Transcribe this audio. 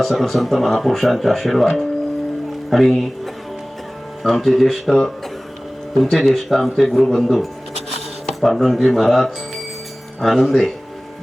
सकल संत महापुरुषांचे आशीर्वाद आणि आमचे ज्येष्ठ, तुमचे ज्येष्ठ, आमचे गुरुबंधू पांडुरंगजी महाराज आनंदे.